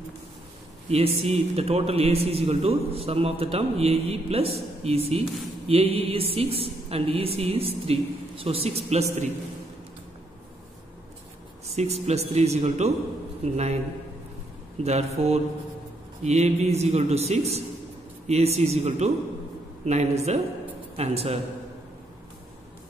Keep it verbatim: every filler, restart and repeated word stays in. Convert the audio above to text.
A C, the total A C is equal to sum of the term A E plus E C. A E is six and E C is three. So six plus three. six plus three is equal to nine. Therefore, A B is equal to six, A C is equal to nine is the answer.